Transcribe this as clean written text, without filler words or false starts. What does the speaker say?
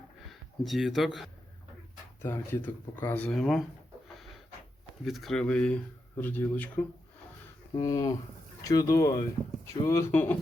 Діток. Так, діток показуємо. Відкрили її роділочку. О, чудові, чудові.